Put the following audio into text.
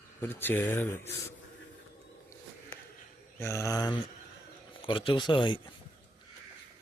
ഒരു ചേര ഗൈസ്. ഞാൻ കുറച്ച് ദിവസമായി.